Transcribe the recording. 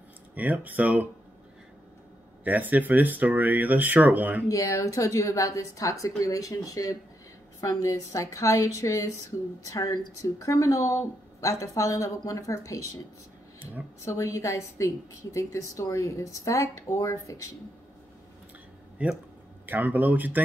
Yep, so that's it for this story. It's a short one. Yeah, we told you about this toxic relationship from this psychiatrist who turned to criminal after falling in love with one of her patients. Yep. So what do you guys think? You think this story is fact or fiction? Yep. Comment below what you think.